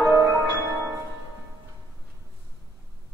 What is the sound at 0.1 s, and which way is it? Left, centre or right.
Music, right.